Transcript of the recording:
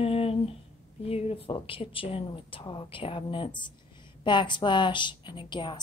Beautiful kitchen with tall cabinets, backsplash, and a gas.